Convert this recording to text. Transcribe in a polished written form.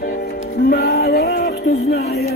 Мало хто знає.